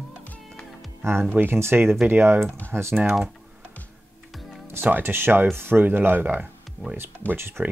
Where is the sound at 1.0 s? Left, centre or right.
Right.